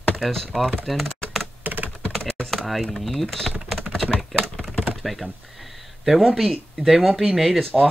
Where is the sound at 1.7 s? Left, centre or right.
Right.